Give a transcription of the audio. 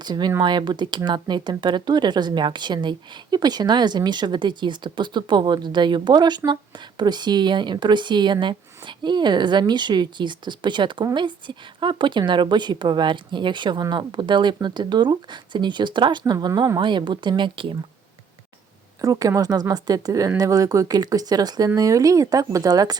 Він має бути кімнатної температури, розм'якчений. І починаю замішувати тісто. Поступово додаю борошно просіяне і замішую тісто. Спочатку в мисці, а потім на робочій поверхні. Якщо воно буде липнути до рук, це нічого страшного, воно має бути м'яким. Руки можна змастити невеликою кількістю рослинної олії, так буде легше.